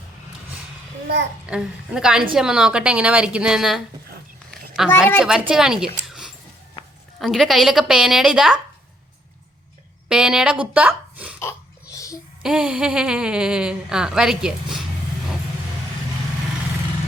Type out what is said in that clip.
ഒന്ന് കാണിച്ച് അമ്മ നോക്കട്ടെ എങ്ങനെ വരയ്ക്കുന്നതെന്ന്. ആ, വരച്ച് വരച്ച് കാണിക്ക്. അങ്കിയുടെ കയ്യിലൊക്കെ പേനയുടെ ഇതാ, പേനയുടെ കുത്ത. ആ, വരയ്ക്ക്.